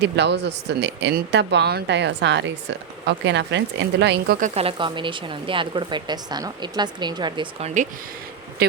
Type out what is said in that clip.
ఇది బ్లౌజ్ వస్తుంది. ఎంత బాగుంటాయో సారీస్. ఓకేనా ఫ్రెండ్స్? ఇందులో ఇంకొక కలర్ కాంబినేషన్ ఉంది, అది కూడా పెట్టేస్తాను. ఇట్లా స్క్రీన్ షాట్ తీసుకోండి.